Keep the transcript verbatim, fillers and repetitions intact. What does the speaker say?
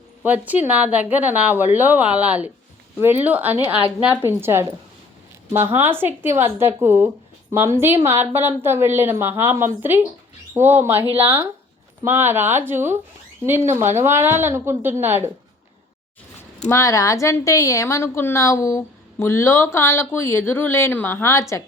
వచ్చి నా దగ్గర నా ఒళ్ళో వాలాలి. వెళ్ళు అని ఆజ్ఞాపించాడు. మహాశక్తి వద్దకు మంది మార్బలంతో వెళ్ళిన మహామంత్రి, ఓ మహిళా, మా రాజు నిన్ను మనువాడాలనుకుంటున్నాడు. మా రాజంటే ఏమనుకున్నావు? ముల్లోకాలకు ఎదురులేని మహా.